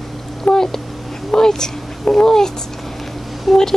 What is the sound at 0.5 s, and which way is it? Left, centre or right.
Cat, left.